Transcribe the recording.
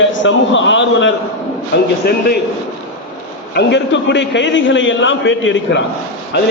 சமூக ஆர்வலர் அங்கு சென்று அங்க இருக்கக்கூடிய கைதிகளை எல்லாம் பேட்டி எடுக்கிறார். அதில்.